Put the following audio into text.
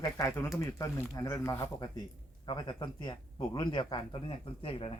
ไกลๆตรงนู้นก็มีอยู่ต้นหนึ่งอันนี้เป็นมะพร้าวปกติเขาก็จะต้นเตี้ยปลูกรุ่นเดียวกันต้นนี้ยังต้นเตี้ยอยู่เลยนะครับ